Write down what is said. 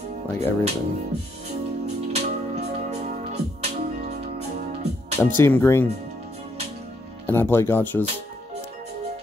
Like everything. I'm Seeing Green, and I play gachas.